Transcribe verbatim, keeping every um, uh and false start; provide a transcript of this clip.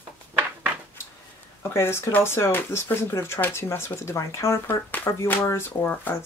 Okay, this could also, this person could have tried to mess with a divine counterpart of yours or a